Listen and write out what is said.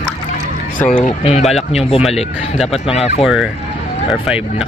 So, kung balak nyo bumalik, dapat mga 4 or 5 na.